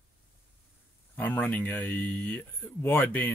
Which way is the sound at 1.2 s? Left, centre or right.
Left.